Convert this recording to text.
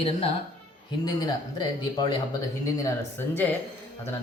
ನೀರನ್ನು ಹಿಂದಿನ ದಿನ, ಅಂದರೆ ದೀಪಾವಳಿ ಹಬ್ಬದ ಹಿಂದಿನ ದಿನ ಸಂಜೆ ಅದನ್ನು.